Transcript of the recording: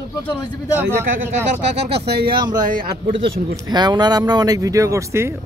প্রচার হয়েছে। কাকার কাছে আমরা এই হাট পরিদর্শন করছি। হ্যাঁ, ওনার আমরা অনেক ভিডিও করছি।